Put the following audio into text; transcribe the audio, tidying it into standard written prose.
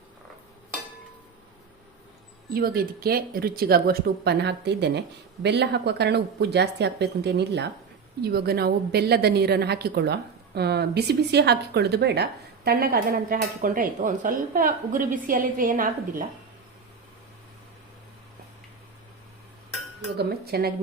ಇವಾಗ ಇದಕ್ಕೆ ರುಚಿಗಾಗುವಷ್ಟು ಉಪ್ಪನ್ನು ಹಾಕ್ತಾ ಇದ್ದೇನೆ. ಬೆಲ್ಲ ಹಾಕುವ ಕಾರಣ ಉಪ್ಪು ಜಾಸ್ತಿ ಹಾಕಬೇಕು ಅಂತೇನಿಲ್ಲ. ಇವಾಗ ನಾವು ಬೆಲ್ಲದ ನೀರನ್ನು ಹಾಕಿಕೊಳ್ಳುವ. ಬಿಸಿ ಬಿಸಿ ಹಾಕಿಕೊಳ್ಳೋದು ಬೇಡ, ತಣ್ಣಗಾದ ನಂತರ ಹಾಕಿಕೊಂಡ್ರೆ ಆಯಿತು. ಒಂದು ಸ್ವಲ್ಪ ಉಗುರು ಬಿಸಿಯಲ್ಲಿದ್ದರೆ ಏನಾಗೋದಿಲ್ಲ. ಇವಾಗೊಮ್ಮೆ ಚೆನ್ನಾಗಿ.